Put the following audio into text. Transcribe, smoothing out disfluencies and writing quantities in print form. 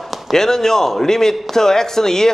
얘는요, limit x는 2에.